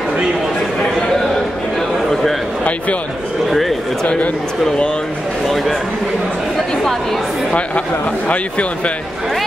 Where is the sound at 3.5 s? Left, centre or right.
Centre.